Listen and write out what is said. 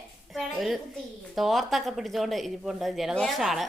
ഒരു തോർത്തൊക്കെ പിടിച്ചോണ്ട് ഇരിപ്പുണ്ട്. ജലദോഷമാണ്.